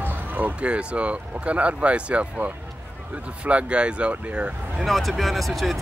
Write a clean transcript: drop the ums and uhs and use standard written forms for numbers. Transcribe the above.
Okay, so what kind of advice you have for little flag guys out there? You know, to be honest with you,